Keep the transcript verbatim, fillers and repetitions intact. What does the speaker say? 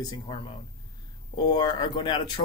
Hormone, or our gonadotropin.